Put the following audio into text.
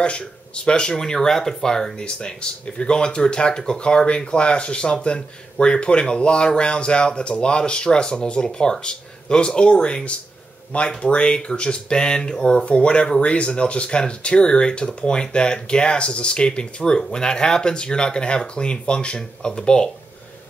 Pressure, especially when you're rapid firing these things. If you're going through a tactical carbine class or something where you're putting a lot of rounds out, that's a lot of stress on those little parts. Those O-rings might break or just bend, or for whatever reason, they'll just kind of deteriorate to the point that gas is escaping through. When that happens, you're not going to have a clean function of the bolt.